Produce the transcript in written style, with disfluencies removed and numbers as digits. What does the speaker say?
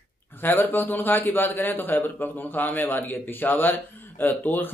खैबर पख्तूनख्वा की बात करें तो खैबर पख्तूनख्वा में वादी पेशावर,